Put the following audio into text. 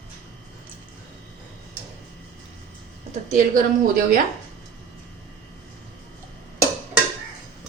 आता तेल गरम होऊ देऊया.